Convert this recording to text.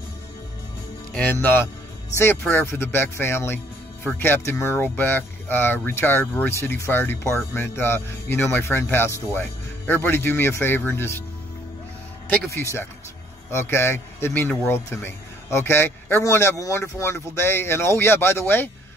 And say a prayer for the Beck family, for Captain Merle Beck, retired Royse City Fire Department. You know, my friend passed away. Everybody do me a favor and just take a few seconds, okay? It'd mean the world to me, okay? Everyone have a wonderful, wonderful day. And oh, yeah, by the way,